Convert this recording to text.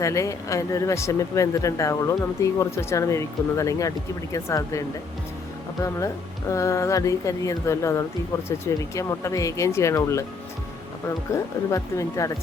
അതിന്റെ ഒരു വശം ഇപ്പോൾ വെന്തിട്ടുണ്ടാവുള്ളൂ. നമ്മൾ തീ കുറച്ച് വെച്ചാണ് വേവിക്കുന്നത്, അല്ലെങ്കിൽ അടുക്കി പിടിക്കാൻ സാധ്യതയുണ്ട്. അപ്പോൾ നമ്മൾ അത് അടി കരിയരുതല്ലോ, അതുകൊണ്ട് തീ കുറച്ച് വെച്ച് വേവിക്കുക. മുട്ട വേകുകയും ചെയ്യണം ഉള്ളു. അപ്പോൾ നമുക്ക് ഒരു 10 മിനിറ്റ് അടച്ച്.